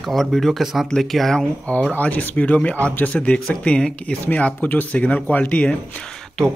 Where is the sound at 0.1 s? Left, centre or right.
Centre.